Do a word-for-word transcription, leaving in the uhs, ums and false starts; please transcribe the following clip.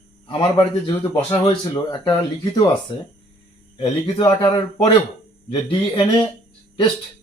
আমার বাড়িতে যেহেতু বসা হয়েছিল, একটা লিখিত আছে, এ লিখিত আকারের পরেও যে ডিএনএ টেস্ট।